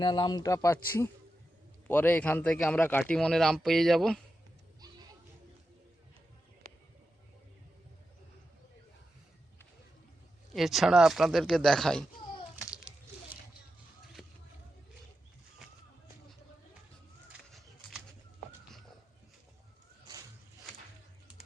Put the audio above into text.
আমটা পাচ্ছি, পরে এখান থেকে আমরা কাটিমনের আম পেয়ে যাব। এছাড়া আপনাদেরকে দেখাই।